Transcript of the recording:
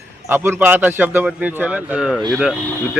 आपण पाहता शब्दमत news channel. इथं.